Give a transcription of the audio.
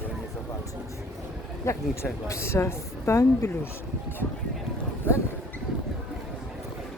Nie zobaczyć. Jak niczego. Przestań bluźnić.